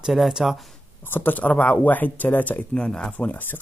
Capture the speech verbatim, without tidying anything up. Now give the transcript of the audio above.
ثلاثة، خطة أربعة واحد ثلاثة اثنان عفوا.